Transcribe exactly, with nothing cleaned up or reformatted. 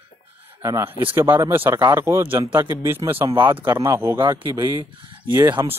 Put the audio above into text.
है ना। इसके बारे में सरकार को जनता के बीच में संवाद करना होगा कि भाई ये हम।